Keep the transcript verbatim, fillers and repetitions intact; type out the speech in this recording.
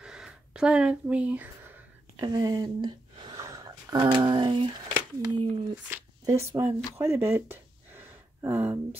Plan With Me, and then I use this one quite a bit. Um,